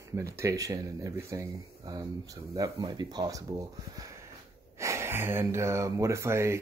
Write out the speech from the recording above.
meditation and everything. So that might be possible. And what if I